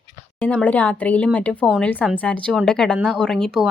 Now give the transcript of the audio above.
നമ്മൾ രാത്രിയിലും മറ്റും ഫോണിൽ സംസാരിച്ചു കൊണ്ട് കിടന്ന് ഉറങ്ങിപ്പോവാ.